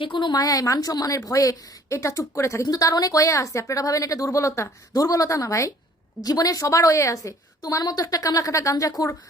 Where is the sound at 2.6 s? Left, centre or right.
Left.